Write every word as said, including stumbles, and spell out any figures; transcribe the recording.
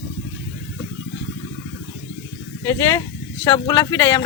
এই যে সবগুলা ফিরাই আমরা।